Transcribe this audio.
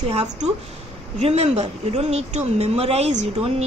You have to remember. You don't need to memorize, you don't need.